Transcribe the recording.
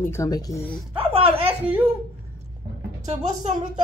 Me come back in. I was asking you to what's some of the